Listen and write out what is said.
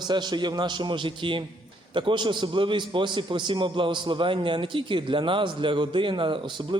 Все, що є в нашому житті. Також у особливий спосіб просимо благословення не тільки для нас, для родини, особливо.